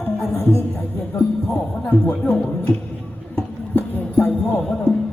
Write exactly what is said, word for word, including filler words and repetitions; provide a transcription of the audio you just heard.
อะไร ใจเย็นตอนพ่อเขานั่งหัวโยก เกรงใจพ่อเขาหน่อย